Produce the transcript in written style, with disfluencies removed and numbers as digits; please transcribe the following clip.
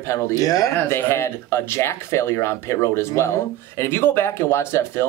Penalty. Yeah. They had a jack failure on pit road as well. And if you go back and watch that film,